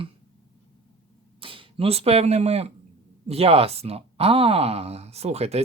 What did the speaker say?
Ну, з певними. Ясно. А, слухайте,